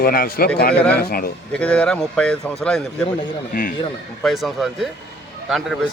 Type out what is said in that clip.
ఆఫీస్లో కాంట్రాక్ట్ చేస్తున్నాడు. దగ్గర దగ్గర 35 సంవత్సరాలు అయింది. 35 సంవత్సరాల నుంచి కాంట్రాక్ట్ బేస్.